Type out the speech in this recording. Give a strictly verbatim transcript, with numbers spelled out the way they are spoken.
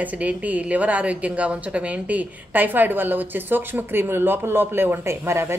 Acid ఏంటి, liver ఆరోగ్యంగా ఉంచడం ఏంటి, టైఫాయిడ్ వల్ల వచ్చే సూక్ష్మ క్రిములు లోపల లోపలే ఉంటాయి, మరి అవన్నీ.